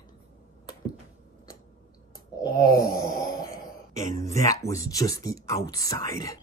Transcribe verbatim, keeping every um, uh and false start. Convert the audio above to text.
Oh. And that was just the outside.